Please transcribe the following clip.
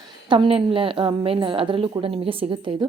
Thumbnail ಮೇಲೆ ಅದರಲ್ಲೂ ಕೂಡ ನಿಮಗೆ ಸಿಗುತ್ತೆ ಇದು.